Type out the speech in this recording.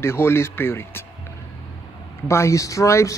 The Holy Spirit. By his stripes.